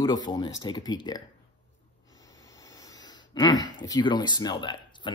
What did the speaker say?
Beautifulness. Take a peek there. If you could only smell that.